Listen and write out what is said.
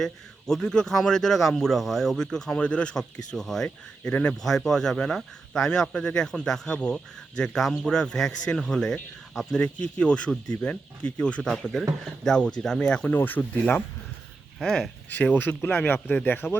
অভিজ্ঞ খামারিদেরও গামবোরো হয়, অভিজ্ঞ খামারিদেরও সব কিছু হয়, এটা নিয়ে ভয় পাওয়া যাবে না। তো আমি আপনাদেরকে এখন দেখাবো যে গামবোরো ভ্যাকসিন হলে আপনারা কি কি ওষুধ দিবেন, কি কি ওষুধ আপনাদের দেওয়া উচিত। আমি এখনই ওষুধ দিলাম, হ্যাঁ, সেই ওষুধগুলো আমি আপনাদের দেখাবো।